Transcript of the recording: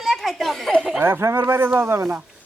খাইতে হবে। ফ্রেমের বাইরে যাওয়া যাবে না।